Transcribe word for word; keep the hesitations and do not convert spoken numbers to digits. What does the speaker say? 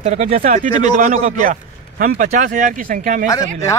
तरह का जैसा अतिथि विद्वानों को किया। हम पचास हजार की संख्या में सभी लोग।